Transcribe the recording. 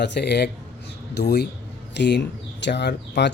আছে 1, 2, 3, 4, 5।